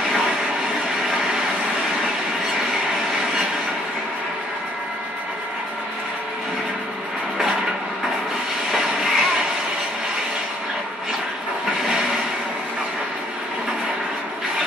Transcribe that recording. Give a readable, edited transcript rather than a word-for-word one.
(no speech)